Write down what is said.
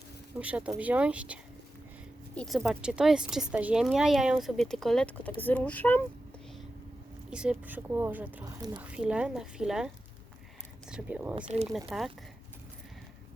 Muszę to wziąć. I zobaczcie, to jest czysta ziemia. Ja ją sobie tylko letko tak zruszam. I sobie przełożę trochę na chwilę, na chwilę. Zrobimy tak.